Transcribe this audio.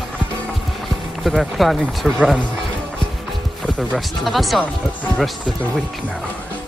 But I'm planning to run for the rest of the week now.